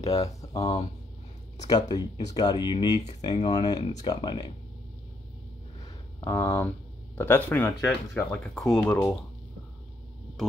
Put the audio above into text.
Death. It's got a unique thing on it, and it's got my name. But that's pretty much it. It's got like a cool little blue.